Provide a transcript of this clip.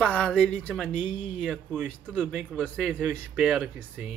Fala, Elite Maníacos! Tudo bem com vocês? Eu espero que sim.